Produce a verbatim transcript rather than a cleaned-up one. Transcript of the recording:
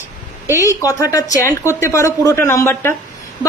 এই কথাটা চ্যান্ট করতে পারো পুরোটা নাম্বারটা।